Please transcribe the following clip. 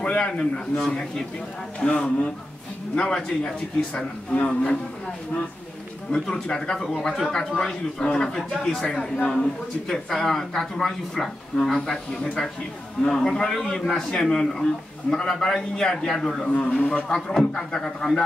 Wala nemna sinya kipe. Naamu. Na waati ya tiki sana. Naamu. Métro tika ta ka fɛ waati carte orange do ta ka fɛ ticket san ye. Ticket carte orange fila. An ta kiye ne ta kiye. Contrôle yi na siɲɛ mɛ nɔ. Nagala baara ɲini y'a diya dɔ la. Patron ka da ka taga.